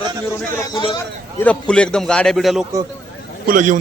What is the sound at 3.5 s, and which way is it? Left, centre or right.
Speech, right.